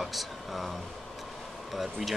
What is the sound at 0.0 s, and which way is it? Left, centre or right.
Vehicle, centre.